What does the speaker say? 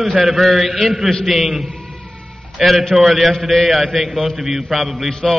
Had a very interesting editorial yesterday. I think most of you probably saw.